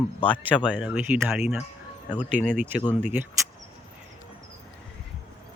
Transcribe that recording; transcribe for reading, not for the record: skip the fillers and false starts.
বাচ্চা পায়রা, বেশি ধাড়ি না। দেখো টেনে দিচ্ছে কোন দিকে।